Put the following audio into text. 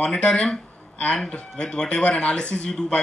Monitor him, and with whatever analysis you do by